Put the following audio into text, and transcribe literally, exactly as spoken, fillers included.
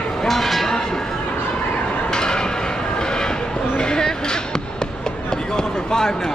Got you, got you. You going for five now.